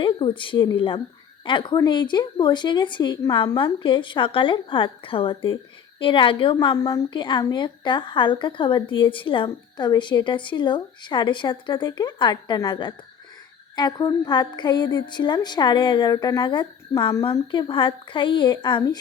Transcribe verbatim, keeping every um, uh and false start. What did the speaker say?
গুছিয়ে নিলাম। এখন এই যে বসে গেছি মাম্মামকে সকালের ভাত খাওয়াতে। এর আগেও মাম্মামকে আমি একটা হালকা খাবার দিয়েছিলাম, তবে সেটা ছিল সাড়ে সাতটা থেকে আটটা নাগাদ। এখন ভাত খাইয়ে দিচ্ছিলাম সাড়ে এগারোটা নাগাদ। মাম্মামকে ভাত খাইয়ে আমি।